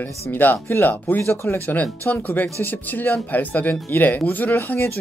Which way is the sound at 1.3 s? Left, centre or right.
Left.